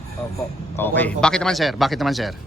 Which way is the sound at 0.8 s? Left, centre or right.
Centre.